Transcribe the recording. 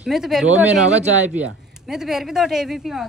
मैं तो फिर 2 महीना होगा चाय पिया। मैं तो फिर भी दो टेम ही पीवा।